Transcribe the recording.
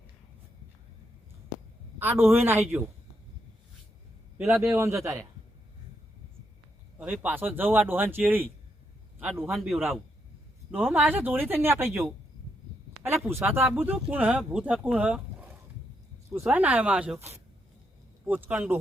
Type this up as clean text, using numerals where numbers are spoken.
આ ડોહો નાહી ગયો, પેલા બે આમ જતા રહ્યા. હવે પાછો જવું આ ડોહાન ચેડી, આ ડોહાન બીવરાવું. ડોહો માં છે જોડી થઈને નીકળી ગયો. એટલે પૂછવા તો આપવું તો કોણ હ ભૂત હ, કોણ હ, પૂછવા ના આવ્યો માં છો પોચકણ ડોહો.